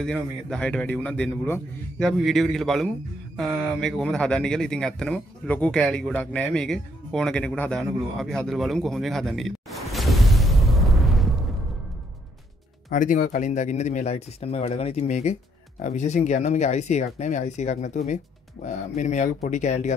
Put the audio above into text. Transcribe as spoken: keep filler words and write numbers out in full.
තියෙනවා. මේ දහයට වැඩි වුණත් දෙන්න පුළුවන්. ඉතින් අපි වීඩියෝ එකට ගිහලා බලමු මේක කොහොමද හදන්නේ කියලා. ඉතින් ඇත්තටම ලොකු කෑලි ගොඩක් නෑ මේකේ, ඕන කෙනෙකුට හදාන්න පුළුවන්. අපි හදලා බලමු කොහොමද මේක හදන්නේ කියලා. හරි, ඉතින් ඔය කලින් දකින්න ඇති මේ ලයිට් සිස්ටම් එක වැඩ කරන. ඉතින් මේකේ විශේෂයෙන් කියන්න මේකේ I C එකක් නෑ. මේ I C එකක් නැතුව මේ මෙන්න මේ වගේ පොඩි කෑලි ටිකක්.